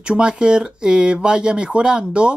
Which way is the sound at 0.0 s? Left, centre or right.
Right.